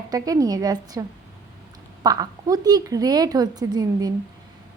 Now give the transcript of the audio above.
ব্যাগটাকে নিয়ে যাচ্ছে। পাকু দি গ্রেট হচ্ছে দিন দিন।